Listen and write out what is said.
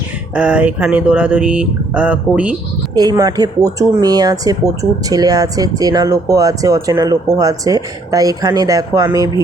এখানে দৌড়াদৌড়ি করি। এই মাঠে প্রচুর মেয়ে আছে, প্রচুর ছেলে আছে, চেনা লোকও আছে, অচেনা লোকও আছে। তাই এখানে দেখো আমি।